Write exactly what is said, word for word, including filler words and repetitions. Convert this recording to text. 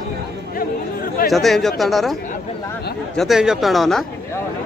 జత ఏం చెప్తాడారు? జత ఏం చెప్తాడావు అన్న?